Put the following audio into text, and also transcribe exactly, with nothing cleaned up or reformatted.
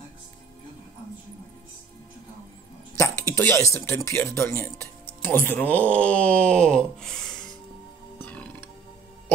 Tak, i to ja jestem ten pierdolnięty. Pozdro!